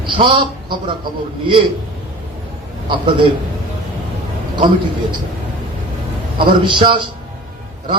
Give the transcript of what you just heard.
সব খবরাখবর নিয়ে আপনাদের কমিটি দিয়েছে। আমার বিশ্বাস।